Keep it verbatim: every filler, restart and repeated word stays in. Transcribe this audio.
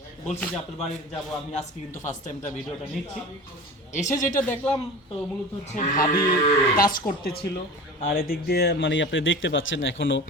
বলছি যে আপনার বাড়িতে যাবো আমি আজকে, কিন্তু ফার্স্ট টাইমটা ভিডিওটা নিচ্ছি। এসে যেটা দেখলাম তো মূলত হচ্ছে ভাবি কাজ করতেছিল, আর এদিক দিয়ে মানে আপনি দেখতে পাচ্ছেন এখনো।